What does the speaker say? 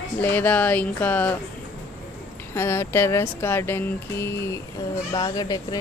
లేదా ఇంకా టెర్రస్ గార్డెన్కి బాగా డెకరేట్.